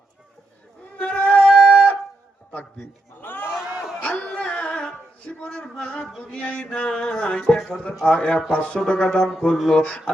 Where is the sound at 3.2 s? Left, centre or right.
Left.